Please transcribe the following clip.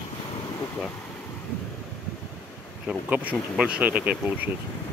Рука. Рука почему-то большая такая получается.